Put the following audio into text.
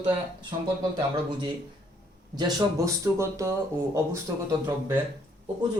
সম্পদ বলতে আমরা বুঝি যেসব বস্তুগত ও অবস্তুগত দ্রব্যের উপযোগ।